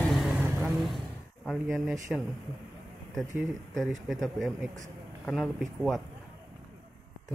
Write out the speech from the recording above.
Menggunakan Alienation jadi dari sepeda BMX karena lebih kuat.